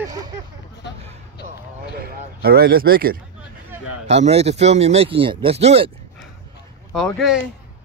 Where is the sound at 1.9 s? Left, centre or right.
Right.